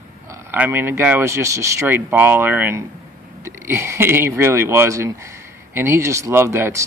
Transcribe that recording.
I mean, the guy was just a straight baller, and he really was, and he just loved that.